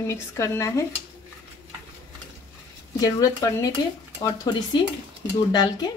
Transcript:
Mix करना है। ज़रूरत पड़ने पे और थोड़ी सी दूध डाल के।